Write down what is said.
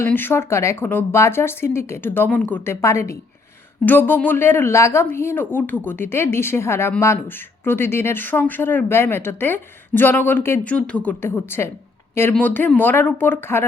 সরকার এখনও বাজার সিন্ডিকেট দমন করতে পারেনি। দ্রব্যমূল্যের লাগামহীন ঊর্ধ্বগতিতে দিশেহারা মানুষ। প্রতিদিনের সংসারের ব্যয় মেটাতে জনগণকে যুদ্ধ করতে হচ্ছে। এর মধ্যে মরার উপর খাড়া।